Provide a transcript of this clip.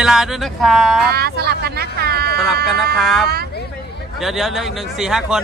ลาด้วยนะครับ ค่ะสลับกันนะคะ สลับกันนะครับ เดี๋ยวอีกหนึ่งสี่ห้าคน